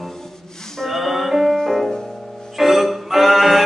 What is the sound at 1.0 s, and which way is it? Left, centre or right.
Music, centre.